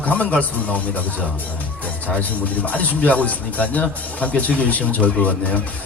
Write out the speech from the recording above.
가면 갈수록 나옵니다. 그죠? 네, 잘하시는 분들이 많이 준비하고 있으니까요. 함께 즐겨주시면 좋을 것 같네요.